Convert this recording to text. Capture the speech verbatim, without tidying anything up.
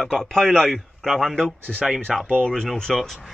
I've got a Polo grab handle, it's the same, it's out of borers and all sorts.